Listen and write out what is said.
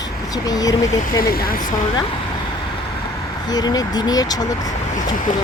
2020 depreminden sonra yerine Diniye Çalık İlkokulu.